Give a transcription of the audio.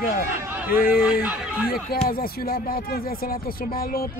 Et qui écrase sur la barre transversale. Attention, ballon.